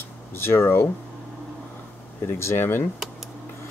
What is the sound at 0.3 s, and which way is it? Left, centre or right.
Speech, left.